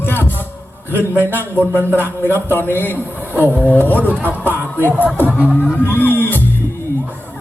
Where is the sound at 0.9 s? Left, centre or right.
Right.